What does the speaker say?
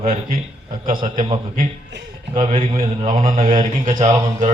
గారికి, అక్క సత్యమ్మక్కకి, ఇంకా వేదిక మీద రమణన్న గారికి, ఇంకా చాలామంది.